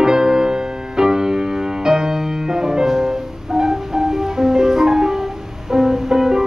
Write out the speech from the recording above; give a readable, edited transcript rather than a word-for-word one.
(no speech)